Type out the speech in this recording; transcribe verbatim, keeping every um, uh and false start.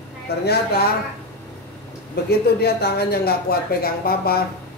Ternyata begitu dia tangannya nggak kuat pegang papa.